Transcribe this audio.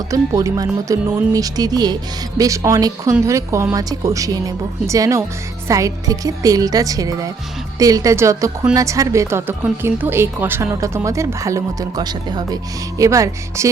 মতন পরিমাণ মতো নুন মিষ্টি দিয়ে বেশ অনেকক্ষণ ধরে কম আঁচে কষিয়ে নেব, যেন সাইড থেকে তেলটা ছেড়ে দেয়। তেলটা যতক্ষণ না ছাড়বে ততক্ষণ কিন্তু এই কষানোটা তোমাদের ভালো মতন কষাতে হবে। এবার সেই